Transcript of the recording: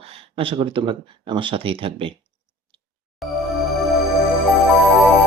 আশা করি তোমরা আমার সাথেই থাকবে।